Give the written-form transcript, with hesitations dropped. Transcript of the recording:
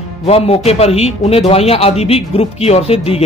व मौके पर ही उन्हें दवाइयां आदि भी ग्रुप की ओर से दी गई।